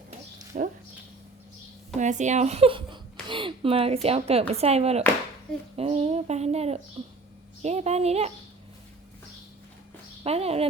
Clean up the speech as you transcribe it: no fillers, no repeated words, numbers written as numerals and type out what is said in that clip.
เออ มาสิเอา มาก็สิเอาเกิดไปใส่บ่ลูก เออไปหันได้ลูก โอเคไปนี่แหละ ไปแล้ว.